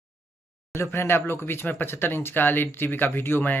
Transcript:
Hello friend, आप लोग के बीच में 75 इंच का LED TV का वीडियो मैं।